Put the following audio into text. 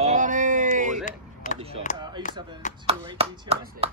What was it? Lovely shot. I used to have a 208 GTI.